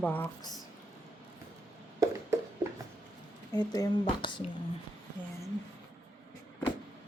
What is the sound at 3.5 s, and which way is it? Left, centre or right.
Speech, centre.